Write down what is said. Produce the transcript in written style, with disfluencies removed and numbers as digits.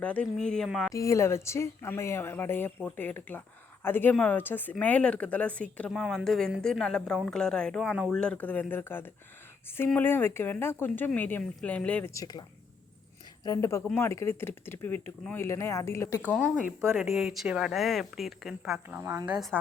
அது மீடியமாக தீயில வச்சு நம்ம வடையை போட்டு எடுக்கலாம். அதிகமாக வச்சா மேலே இருக்கிறதெல்லாம் சீக்கிரமாக வந்து வெந்து நல்லா ப்ரௌன் கலர் ஆகிடும். ஆனால் உள்ளே இருக்கிறது வெந்திருக்காது. சிம்லேயும் வைக்க வேண்டாம், கொஞ்சம் மீடியம் ஃப்ளேம்லேயே வச்சுக்கலாம். ரெண்டு பக்கமும் அடிக்கடி திருப்பி திருப்பி விட்டுக்கணும், இல்லைன்னா அடியில் பிடிக்கும். இப்போ ரெடி ஆயிடுச்சு வடை. எப்படி இருக்குன்னு பார்க்கலாம் வாங்க.